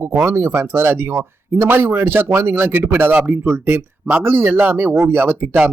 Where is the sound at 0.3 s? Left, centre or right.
Right.